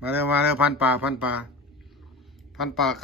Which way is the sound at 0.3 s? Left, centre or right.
Centre.